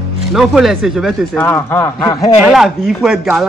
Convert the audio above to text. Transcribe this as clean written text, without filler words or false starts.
Non, faut laisser, je vais te servir. Ah, ah, ah. Dans la vie, il faut être galant.